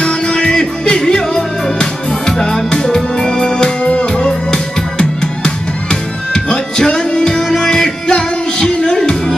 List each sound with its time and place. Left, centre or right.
0.0 s music: left